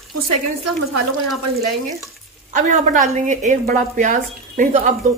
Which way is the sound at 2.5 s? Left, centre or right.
Right.